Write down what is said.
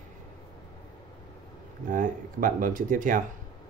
Đấy, các bạn bấm chữ tiếp theo.